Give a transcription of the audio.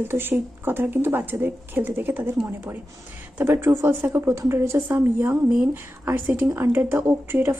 সেই কথা কিন্তু বাচ্চাদের খেলতে দেখে তাদের মনে পড়ে। তারপর ট্রু ফলস দেখো, প্রথমটা রয়েছে some young men are sitting under the oak tree, এটা।